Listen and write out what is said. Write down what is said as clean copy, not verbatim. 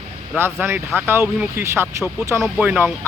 রাজধানী ঢাকা অভিমুখী 795 নং।